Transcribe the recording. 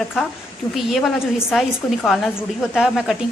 रखा, क्योंकि ये वाला जो हिस्सा है इसको निकालना ज़रूरी होता है। मैं कटिंग।